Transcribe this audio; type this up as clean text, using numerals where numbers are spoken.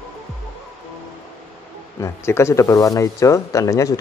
Nah, jika sudah berwarna hijau, tandanya sudah